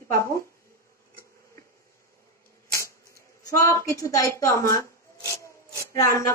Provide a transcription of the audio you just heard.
পাবো। সব কিছু দায়িত্ব আমার, রান্না।